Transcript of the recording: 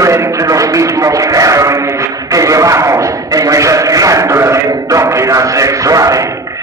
Entre los mismos gérmenes que llevamos en nuestras glándulas endocrinas sexuales.